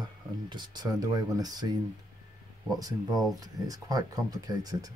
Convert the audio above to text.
and just turned away when I seen what's involved. It's quite complicated.